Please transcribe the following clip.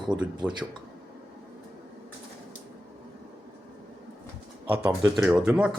Виходить блочок. А там, де три одинакові,